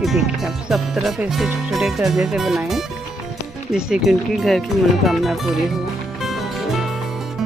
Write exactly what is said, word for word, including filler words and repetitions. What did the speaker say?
देखिए आप सब तरफ ऐसे छोटे छोटे घर जैसे बनाए हैं, जिससे कि उनके घर की मनोकामना पूरी हो।